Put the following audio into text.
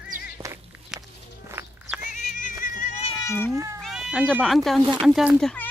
응? 앉아봐, 앉아, 앉아, 앉아, 앉아.